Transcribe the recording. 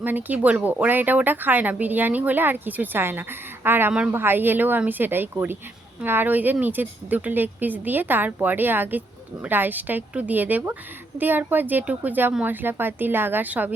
মানে কি বলবো, ওরা এটা ওটা খায় না, বিরিয়ানি হলে আর কিছু চায় না। আর আমার ভাই এলেও আমি সেটাই করি। আর ওই যে নিচে দুটো লেগ পিস দিয়ে তারপরে আগে রাইসটা একটু দিয়ে দেবো, দেওয়ার পর যেটুকু যা মশলাপাতি লাগার সবই।